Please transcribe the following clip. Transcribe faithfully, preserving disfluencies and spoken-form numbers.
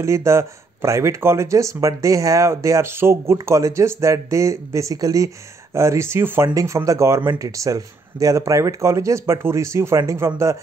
The private colleges, but they have they are so good colleges that they basically uh, receive funding from the government itself. They are the private colleges, but who receive funding from the